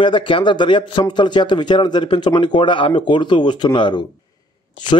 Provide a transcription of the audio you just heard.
మీద కేంద్ర దర్యాప్తు సంస్థల చేత విచారణ జరిపించమని కూడా ఆమె కోరుతూ వస్తున్నారు.